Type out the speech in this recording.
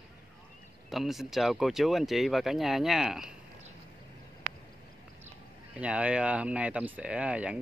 Tâm xin chào cô chú anh chị và cả nhà nha. Cả nhà ơi, hôm nay Tâm sẽ dẫn.